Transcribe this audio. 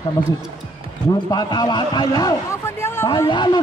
กรรมสิทธิ์ภูมิปาตาหวานไปแล้ว เอาคนเดียวเลย ไปแล้ว